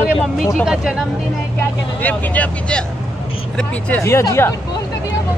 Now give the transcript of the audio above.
Mummy जी का जन्मदिन है, क्या कहना? पीछे पीछे, अरे पीछे। जिया जिया।